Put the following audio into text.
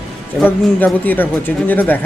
কদিন যাবতীয় এটা হচ্ছে, যেটা দেখা।